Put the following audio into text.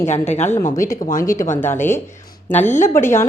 அன்றைய நாள் நம்ம வீட்டுக்கு வாங்கிட்டு வந்தாலே நல்லபடியான.